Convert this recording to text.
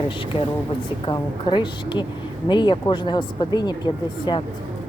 Кришки робить цікаво. Кришки. Мрія кожної господині 50.